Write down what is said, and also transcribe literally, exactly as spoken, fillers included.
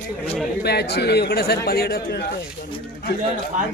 ముప్పై వచ్చి ఒకటేసారి పదిహేడు వస్తుంటే.